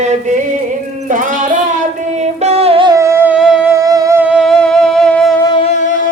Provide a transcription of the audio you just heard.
দিন ধরা দিবে।